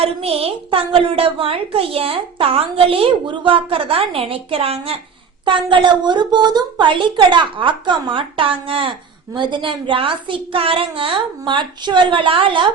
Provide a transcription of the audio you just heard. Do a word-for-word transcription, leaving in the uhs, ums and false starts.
எல்லாருமே தங்களோட வாழ்க்கைய தாங்களே உருவாக்குறதா நினைக்கிறாங்க. தங்களை ஒருபோதும் பலிக்கடா ஆக்க மாட்டாங்க. மிதுனம் ராசிக்காரங்க மற்றவர்களால.